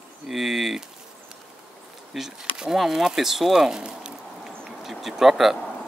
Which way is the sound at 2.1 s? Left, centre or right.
Centre.